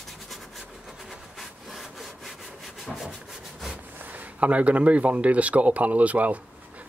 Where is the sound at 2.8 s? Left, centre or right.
Centre.